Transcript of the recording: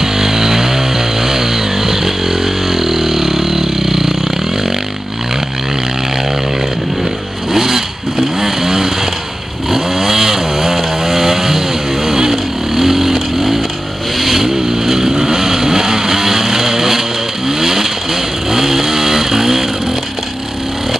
(no speech)